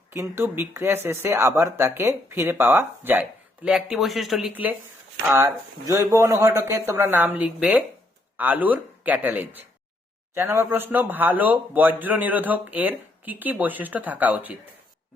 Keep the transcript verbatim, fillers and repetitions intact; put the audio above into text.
কিন্তু বিক্রিয়া শেষে আবার তাকে ফিরে পাওয়া যায়। তাহলে একটি বৈশিষ্ট্য লিখলে। আর জৈব অনুঘটকের তোমরা নাম লিখবে আলুর ক্যাটালেজ। চার নম্বর প্রশ্ন, ভালো বজ্র নিরোধক এর কি কি বৈশিষ্ট্য থাকা উচিত?